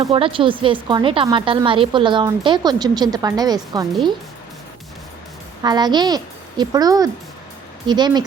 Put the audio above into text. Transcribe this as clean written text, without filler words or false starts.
కూడా చూసి వేసుకోండి. టమాటాలు మరీ పుల్లగా ఉంటే కొంచెం చింతపండే వేసుకోండి. అలాగే ఇప్పుడు ఇదే.